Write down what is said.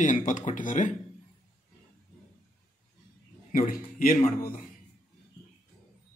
ಅನುಪಾತ ಕೊಟ್ಟಿದ್ದಾರೆ ನೋಡಿ, ಏನು ಮಾಡ್ಬೋದು?